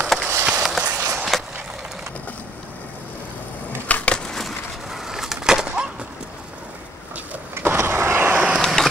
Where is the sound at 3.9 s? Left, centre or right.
Left.